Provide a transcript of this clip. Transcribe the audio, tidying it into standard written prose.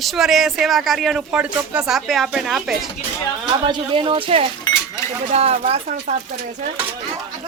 ઈશ્વર એ સેવા કાર્યનું ફળ ચોક્કસ આપે, આપે ને આપે છે. આ બાજુ બહેનો છે એ બધા વાસણ સાફ કરે છે.